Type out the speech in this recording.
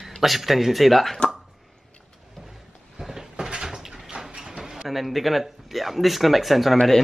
Let's just pretend you didn't see that. And then they're gonna, yeah, this is gonna make sense when I'm editing.